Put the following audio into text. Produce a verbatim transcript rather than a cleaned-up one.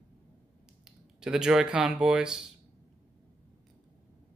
To the Joy-Con boys.